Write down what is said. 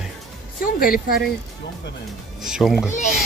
Семга или форель? Семга.